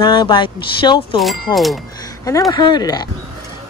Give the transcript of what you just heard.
Designed by Schofield Home. I never heard of that.